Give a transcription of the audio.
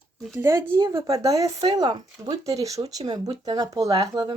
Для дів випадає сила. Будьте рішучими, будьте наполегливими.